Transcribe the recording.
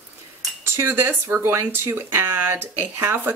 To this, we're going to add a half a